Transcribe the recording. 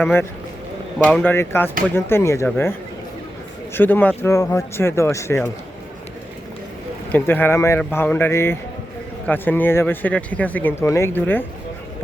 হারামের বাউন্ডারির কাজ পর্যন্ত নিয়ে যাবে, শুধুমাত্র হচ্ছে 10 রিয়াল। কিন্তু হারামের বাউন্ডারি কাছে নিয়ে যাবে সেটা ঠিক আছে, কিন্তু অনেক দূরে।